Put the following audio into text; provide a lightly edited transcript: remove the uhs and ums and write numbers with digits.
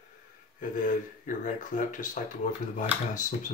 And then your red clip, just like the one for the bypass, slips